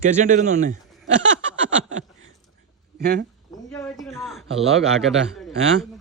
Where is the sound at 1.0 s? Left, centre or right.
Right.